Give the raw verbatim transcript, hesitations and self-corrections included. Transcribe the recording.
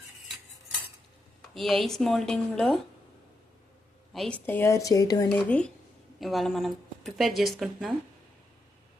ఈ ice మోల్డింగ్లో ice తయారు చేయటం అనేది ఇవాళ మనం ప్రిపేర్ చేసుకుంటున్నాం.